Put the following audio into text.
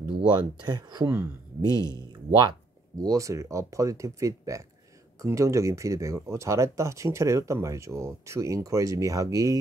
누구한테? Whom, me, what, 무엇을? A positive feedback, 긍정적인 피드백을. 잘했다, 칭찬해줬단 말이죠. To encourage me 하기.